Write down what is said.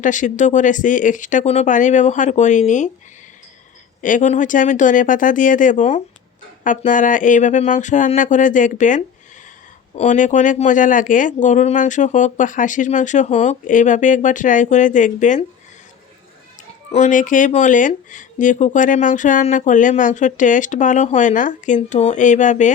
সিদ্ধ করেছি, এক্সট্রা কোনো পানি ব্যবহার করিনি। এখন হচ্ছে আমি ধনে পাতা দিয়ে দেব। আপনারা এইভাবে মাংস রান্না করে দেখবেন, অনেক অনেক মজা লাগে। গরুর মাংস হোক বা খাসির মাংস হোক, এইভাবে একবার ট্রাই করে দেখবেন। অনেকেই বলেন যে কুকারে মাংস রান্না করলে মাংসের টেস্ট ভালো হয় না, কিন্তু এইভাবে।